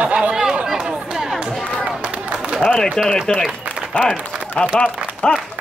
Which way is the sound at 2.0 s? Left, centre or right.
Right.